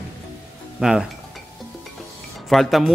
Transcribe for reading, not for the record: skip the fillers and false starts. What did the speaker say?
Nada. Falta mucho.